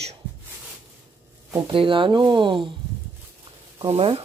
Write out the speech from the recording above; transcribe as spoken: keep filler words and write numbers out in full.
Comprei lá no... Como é?